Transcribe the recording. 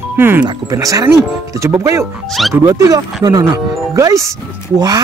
Aku penasaran nih. Kita coba buka yuk. 1, 2, 3. Nah, nah, nah. Guys, wow.